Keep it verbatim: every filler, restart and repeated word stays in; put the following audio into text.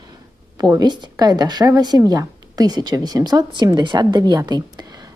Повість «Кайдашева сім'я», тисяча вісімсот сімдесят дев'ятий.